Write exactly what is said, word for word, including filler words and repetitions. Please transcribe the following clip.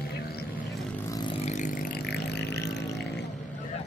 (no speech)